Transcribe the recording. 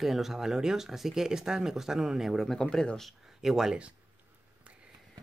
En los abalorios, así que estas me costaron 1 euro, me compré dos iguales.